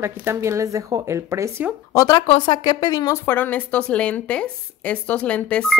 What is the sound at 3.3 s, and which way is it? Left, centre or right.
Speech, left.